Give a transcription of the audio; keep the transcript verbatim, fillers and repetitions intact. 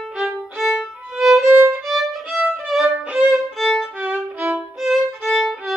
(no speech)